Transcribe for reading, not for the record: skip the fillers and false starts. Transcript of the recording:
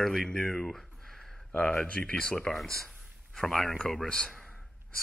Fairly new GP slip-ons from Iron Cobras.